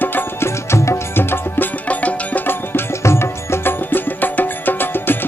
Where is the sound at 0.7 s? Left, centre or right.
Left.